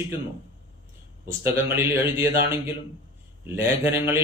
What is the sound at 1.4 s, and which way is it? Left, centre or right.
Speech, centre.